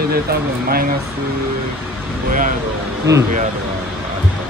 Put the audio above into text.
で多分マイナス5ヤード、6ヤードはある。